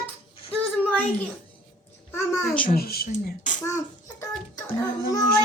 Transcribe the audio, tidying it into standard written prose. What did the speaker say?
Дуже маленький. Мама, Чому? Я кажу, що ні. Мам, я тут Ну, вона може.